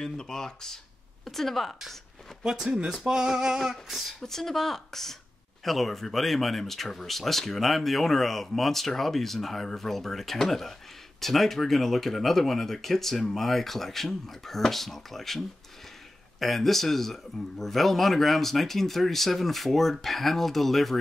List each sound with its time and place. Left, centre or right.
0.0 s speech: centre
2.4 s speech: centre
3.7 s speech: centre